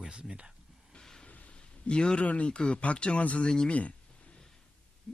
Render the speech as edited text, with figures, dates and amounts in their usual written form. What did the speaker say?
했습니다. 여론이 그 박정환 선생님이.